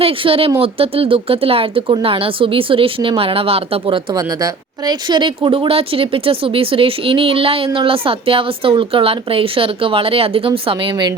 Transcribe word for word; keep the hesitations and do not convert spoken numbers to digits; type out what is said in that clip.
പ്രേക്ഷകരെ മൊത്തത്തിൽ ദുഃഖത്തിലാഴ്ത്തിക്കൊണ്ടാണ് സുബി സുരേഷിന്റെ മരണവാർത്ത പുറത്തു വന്നത്. പ്രേക്ഷകരെ കുടുകുടാ ചിരിപ്പിച്ച സുബി സുരേഷ് ഇനിയില്ല എന്നുള്ള സത്യാവസ്ഥ ഉൾക്കൊള്ളാൻ പ്രേക്ഷകർക്ക് വളരെയധികം സമയം വേണ്ടി.